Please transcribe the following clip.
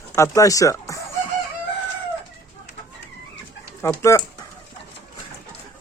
Atla aşağı. Atla.